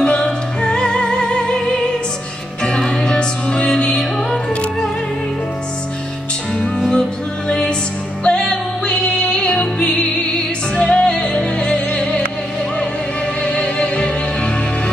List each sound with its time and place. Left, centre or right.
0.0 s music: left
2.6 s music: centre
6.9 s music: centre
13.4 s music: left